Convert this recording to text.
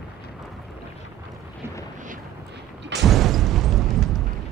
(no speech)